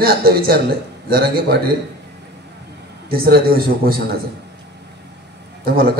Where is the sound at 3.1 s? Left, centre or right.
Right.